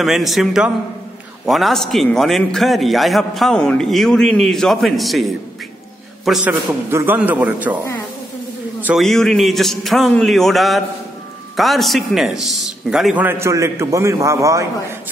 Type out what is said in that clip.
Main symptom, on asking, on enquiry, I have found urine is offensive. প্রস্রাবে খুব দুর্গন্ধ বলেছ। So urine is strongly odour. Car sickness, গাড়ি ঘোড়ায় চললে একটু বমির ভাব হয়।